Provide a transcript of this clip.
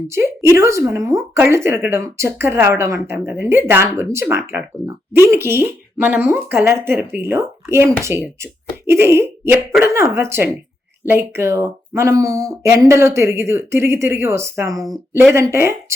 ఈరోజు మనము కళ్ళు తిరగడం, చక్కర రావడం అంటాం కదండి, దాని గురించి మాట్లాడుకుందాం. దీనికి మనము కలర్ థెరపీలో ఏం చేయొచ్చు? ఇది ఎప్పుడన్నా అవ్వచ్చండి. లైక్ మనము ఎండలో తిరిగి తిరిగి తిరిగి వస్తాము, లేదంటే.